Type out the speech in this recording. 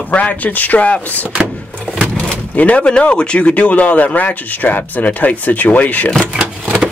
Ratchet straps. You never know what you could do with all them ratchet straps in a tight situation.